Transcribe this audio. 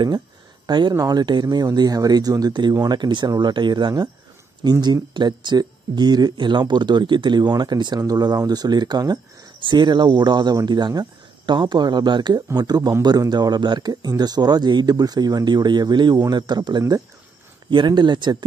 Tyre 4 டயருமே வந்து average வந்து தெளிவான கண்டிஷனில் உள்ள டயர் தாங்க. இன்ஜின், கிளச்சு, கீரு எல்லாம் பொறுத்த வரைக்கும் தெளிவான கண்டிஷன் வந்து உள்ளதாக வந்து சொல்லியிருக்காங்க. சேரெல்லாம் ஓடாத வண்டி தாங்க. டாப் அவைலபிளாக இருக்குது மற்றும் பம்பர் வந்து அவைலபிளாக இருக்குது. இந்த ஸ்வராஜ் 855 வண்டியுடைய விலை ஓனர் தரப்புலேருந்து 2 லட்சத்தி